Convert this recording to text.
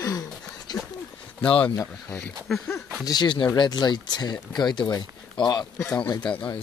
No, I'm not recording. I'm just using a red light to guide the way. Oh, don't make that noise.